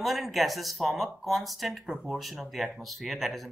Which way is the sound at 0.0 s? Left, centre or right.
Centre.